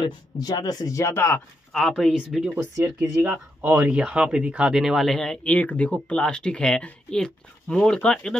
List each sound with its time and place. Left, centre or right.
0.4 s speech: left
1.0 s speech: left
1.7 s speech: centre
2.8 s speech: right; by 8.4 s centre